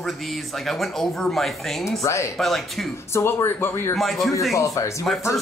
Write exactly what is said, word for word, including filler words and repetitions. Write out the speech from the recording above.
These, like I went over my things, right, by like two. So what were what were your what my two were your things, qualifiers? You my first.